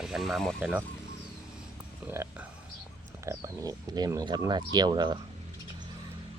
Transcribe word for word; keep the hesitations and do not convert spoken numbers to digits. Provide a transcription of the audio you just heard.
กันมาหมดเลยเนาะ นะครับอันนี้เล่มนะครับหน้าเกี้ยวแล้ว